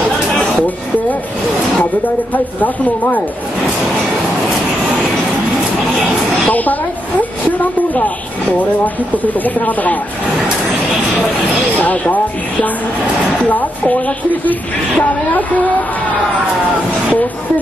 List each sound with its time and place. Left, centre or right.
2.3 s speech: left
6.4 s snake: left
7.9 s speech: left
11.8 s speech: left
13.5 s speech: left